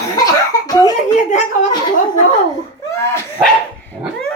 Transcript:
দূরে গিয়ে দেখ আমাকে বউ বউ।